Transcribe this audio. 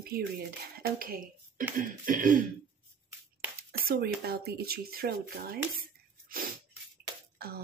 Period. Okay. Sorry about the itchy throat, guys.